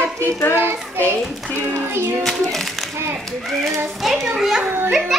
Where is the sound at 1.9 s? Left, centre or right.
Right.